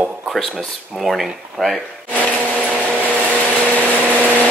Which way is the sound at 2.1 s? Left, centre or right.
Right.